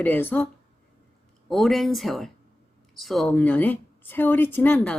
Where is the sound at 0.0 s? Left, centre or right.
Centre.